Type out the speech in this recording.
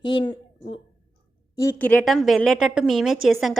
ఈ కిరీటం వెళ్ళేటట్టు మేమే చేసాం.